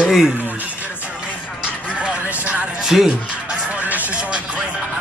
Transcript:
Hey. Jin.